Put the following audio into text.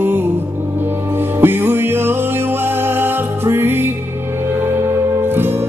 We were young and wild and free.